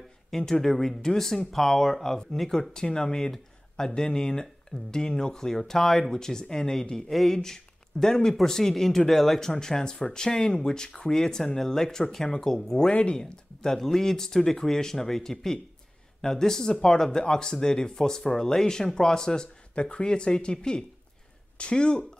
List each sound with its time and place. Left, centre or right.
0.4 s speech: centre
2.7 s speech: centre
7.1 s speech: centre
7.3 s speech: centre
9.5 s speech: centre